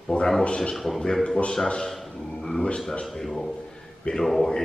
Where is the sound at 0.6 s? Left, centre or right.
Centre.